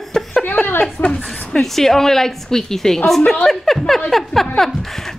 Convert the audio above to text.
She only likes ones that squeak. She only likes squeaky things. Oh, Molly took the bunny.